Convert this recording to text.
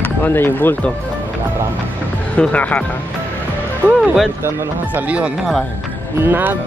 ¿Dónde hay un bulto? En la rama. Bueno. Ahorita no nos ha salido nada, gente. Nada.